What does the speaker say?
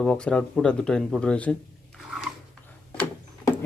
বক্সের আউটপুট আর দুটো ইনপুট রয়েছে।